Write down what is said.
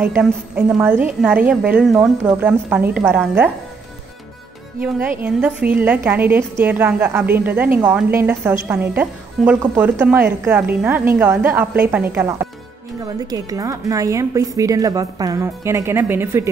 Items இந்த மாதிரி நிறைய well known programs பண்ணிட்டு வராங்க. இவங்க எந்த ஃபீல்டில் கேண்டிடேட்ஸ் தேடுறாங்க அப்படின்றத நீங்கள் ஆன்லைனில் சர்ச் பண்ணிவிட்டு உங்களுக்கு பொருத்தமாக இருக்குது அப்படின்னா நீங்கள் வந்து அப்ளை பண்ணிக்கலாம். நீங்கள் வந்து கேட்கலாம், நான் ஏன் போய் ஸ்வீடனில் ஒர்க் பண்ணணும், எனக்கு என்ன பெனிஃபிட்?